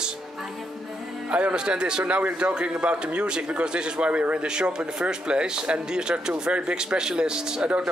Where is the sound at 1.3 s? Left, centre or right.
Right.